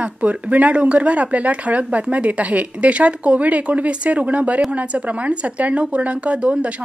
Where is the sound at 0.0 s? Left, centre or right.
Right.